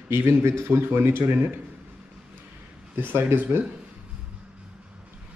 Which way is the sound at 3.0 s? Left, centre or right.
Right.